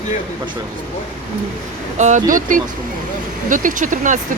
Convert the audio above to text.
Большое вам спасибо. Які у нас вимоги. До тих 14.